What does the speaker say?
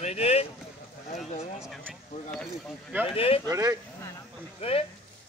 Ready? Ready? Ready? Prêt?